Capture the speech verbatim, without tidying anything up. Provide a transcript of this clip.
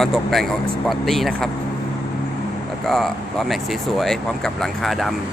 ตกแต่งของ Sporty นะครับ แล้วก็ล้อแม็กสีสวยพร้อมกับหลังคาดำ